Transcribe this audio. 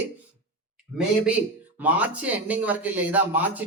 Maybe మార్చి ending వరకు లేదా మార్చి.